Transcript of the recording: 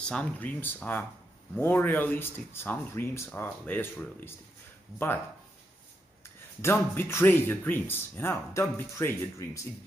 Some dreams are more realistic, some dreams are less realistic. But don't betray your dreams, you know, don't betray your dreams.